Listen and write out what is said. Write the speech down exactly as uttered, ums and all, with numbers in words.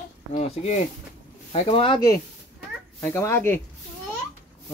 Oh, sige. Hay ka maagi. Hay ka maagi.